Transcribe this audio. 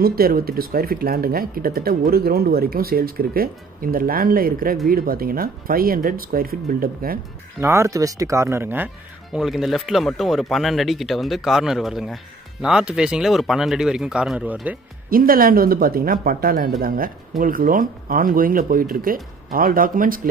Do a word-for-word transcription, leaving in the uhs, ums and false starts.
நூற்றி அறுபத்தெட்டு square feet லேண்டுங்க. கிட்டத்தட்ட ஒரு கிரவுண்டு வரைக்கும் சேல்ஸ்க்கு இருக்குது. இந்த லேண்டில் இருக்கிற வீடு பார்த்தீங்கன்னா five hundred square feet பில்டப்புங்க. North west கார்னருங்க. உங்களுக்கு இந்த லெஃப்ட்டில் மட்டும் ஒரு பன்னெண்டு அடி கிட்ட வந்து கார்னர் வருதுங்க. நார்த் ஃபேஸிங்கில் ஒரு பன்னெண்டு அடி வரைக்கும் கார்னர் வருது. இந்த லேண்ட் வந்து பார்த்தீங்கன்னா பட்டா லேண்டு தாங்க. உங்களுக்கு லோன் ஆன்கோயிங்கில் போயிட்டுருக்கு. All documents.